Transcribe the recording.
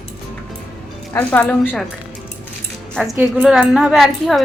আর পালং শাক। আজকে এগুলো রান্না হবে। আর কি হবে?